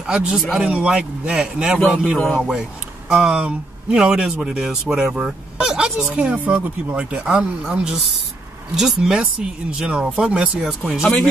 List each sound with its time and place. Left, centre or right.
0.0 s speech: centre
2.1 s speech: left
3.1 s speech: centre